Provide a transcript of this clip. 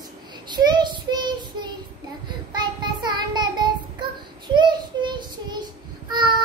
Swish, swish, swish. The wipers on the bus go swish, swish, swish.